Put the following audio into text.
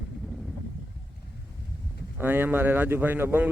અહીં અમારે રાજુભાઈનો બંગલો.